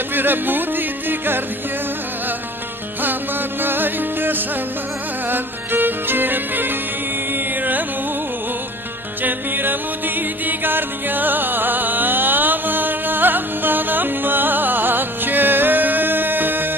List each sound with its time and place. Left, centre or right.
0.1 s music: right
3.6 s music: right
9.2 s music: right